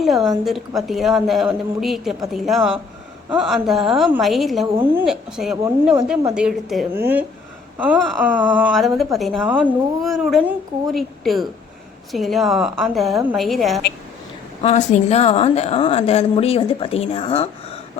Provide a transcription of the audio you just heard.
வந்து இருக்குது பார்த்தீங்களா, அந்த அந்த முடி இருக்குது பார்த்தீங்களா, அந்த மயிரில் ஒன்று, சரி, ஒன்று வந்து நம்ம வந்து எடுத்து அதை வந்து பார்த்திங்கன்னா நூறுடன் கூறிட்டு, சரிங்களா, அந்த மயிரை, சரிங்களா, அந்த அந்த அந்த முடியை வந்து பார்த்திங்கன்னா.